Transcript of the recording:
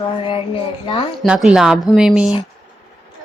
నాకు లాభమేమి?